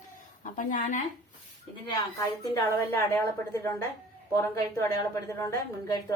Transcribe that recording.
അപ്പം ഞാൻ ഇതിന്റെ കഴുത്തിന്റെ അളവെല്ലാം അടയാളപ്പെടുത്തിയിട്ടുണ്ട്. പുറം കഴുത്തും അടയാളപ്പെടുത്തിയിട്ടുണ്ട്, മുൻകഴുത്തും.